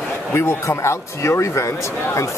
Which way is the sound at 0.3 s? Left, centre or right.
Left.